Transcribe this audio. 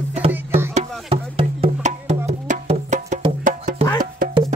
से नहीं जाए। हमरा सबके की भऽ गेल बाबू?